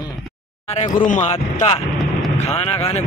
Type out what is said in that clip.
अरे गुरु महत्ता खाना खाने।